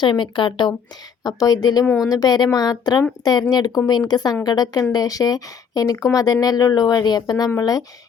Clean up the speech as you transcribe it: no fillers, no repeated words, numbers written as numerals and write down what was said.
ശ്രമിക്കാം കേട്ടോ. അപ്പോൾ ഇതിൽ 3 പേരെ മാത്രം തിരഞ്ഞെടുക്കുമ്പോൾ എനിക്ക് സങ്കടമൊക്കെ ഉണ്ട്. പക്ഷേ എനിക്കും അതന്നെയല്ലേ ഉള്ളൂ വഴി. അപ്പം നമ്മൾ.